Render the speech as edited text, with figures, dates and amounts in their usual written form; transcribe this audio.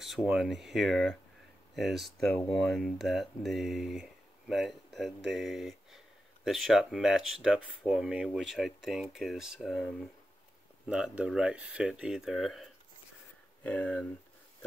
One here is the one that the shop matched up for me, which I think is not the right fit either. And the